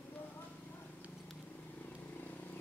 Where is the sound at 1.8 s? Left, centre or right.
Left.